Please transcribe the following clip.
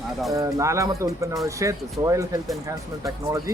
നാലാമത്തെ ഉൽപ്പന്നമാണ് Seth, soil health enhancement technology.